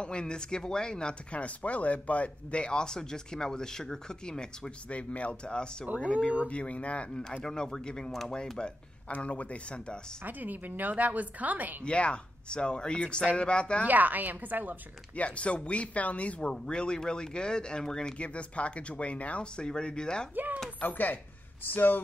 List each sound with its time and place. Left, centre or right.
0.0 s speech: centre
4.8 s speech: left
9.1 s speech: left
10.2 s a woman's voice: right
11.8 s speech: left
13.8 s a woman's voice: right
15.1 s speech: left
18.1 s speech: left
20.3 s a woman's voice: right
20.8 s speech: left